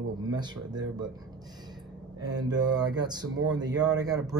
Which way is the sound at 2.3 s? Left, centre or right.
Centre.